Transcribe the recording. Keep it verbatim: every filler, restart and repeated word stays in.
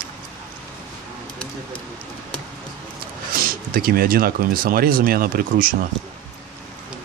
Такими одинаковыми саморезами она прикручена.